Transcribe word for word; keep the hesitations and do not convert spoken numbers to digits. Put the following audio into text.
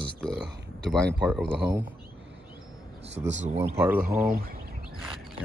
This is the divine part of the home. So this is one part of the home.